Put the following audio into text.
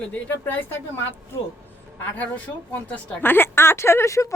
এটা প্রাইস থাকবে মাত্র 1850 টাকা। মানে 1800।